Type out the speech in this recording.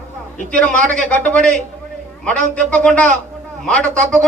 ఇచ్చిన మాటకి కట్టుబడి మడం తిప్పకుండా, మాట తప్పకుండా.